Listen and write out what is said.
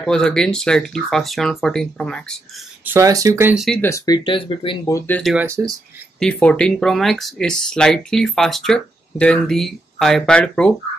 Was again slightly faster on 14 Pro Max. So as you can see, the speed test between both these devices, the 14 Pro Max is slightly faster than the iPad Pro.